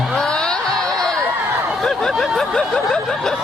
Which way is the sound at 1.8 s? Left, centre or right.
Centre.